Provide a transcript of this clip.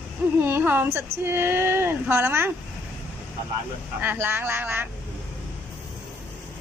อื้อหือหอมสดชื่น พอแล้วมั้ง ล้างเลยครับ อ่ะล้างล้างล้าง